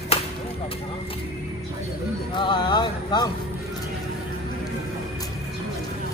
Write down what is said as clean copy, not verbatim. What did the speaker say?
Trời ơi, không.